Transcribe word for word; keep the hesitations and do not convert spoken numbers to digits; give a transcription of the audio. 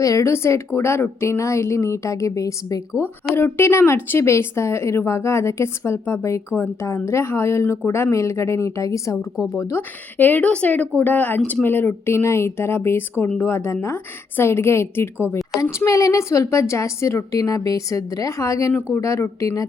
ಎರಡು ಸೈಡ್ ಕೂಡ ರೊಟ್ಟಿನ ಇಲ್ಲಿ ನೀಟಾಗಿ ಬೇಯಿಸಬೇಕು. ಆ ರೊಟ್ಟಿನ ಮಡಚಿ ಬೇಯಿಸ್ತಾ ಇರುವಾಗ ಅದಕ್ಕೆ ಸ್ವಲ್ಪ ಬೇಕು ಅಂತ ಅಂದರೆ ಆಯಿಲ್ನು ಕೂಡ ಮೇಲ್ಗಡೆ ನೀಟಾಗಿ ಸವರ್ಕೋಬೋದು. ಎರಡು ಸೈಡು ಕೂಡ ಹಂಚ್ ಮೇಲೆ ರೊಟ್ಟಿನ ಈ ಥರ ಬೇಯಿಸ್ಕೊಂಡು ಅದನ್ನು ಸೈಡ್ಗೆ ಎತ್ತಿಟ್ಕೋಬೇಕು. ಹಂಚ್ ಮೇಲೇ ಸ್ವಲ್ಪ ಜಾಸ್ತಿ ರೊಟ್ಟಿನ ಬೇಯಿಸಿದ್ರೆ ಹಾಗೇನೂ ಕೂಡ ರೊಟ್ಟಿನ.